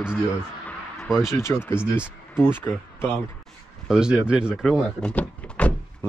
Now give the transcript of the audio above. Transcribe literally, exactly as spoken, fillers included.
Сделать. Вообще четко здесь пушка, танк. Подожди, я дверь закрыл нахрен.